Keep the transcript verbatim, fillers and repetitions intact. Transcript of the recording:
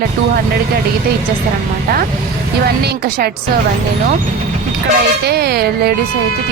Two హండ్రెడ్కి అడిగితే ఇచ్చేస్తారనమాట. ఇవన్నీ ఇంకా షర్ట్స్ అవన్నీను. ఇక్కడైతే లేడీస్ అయితే.